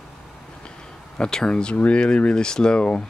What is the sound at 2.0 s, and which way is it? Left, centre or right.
Speech, left.